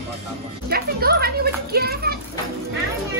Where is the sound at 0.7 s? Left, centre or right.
Right.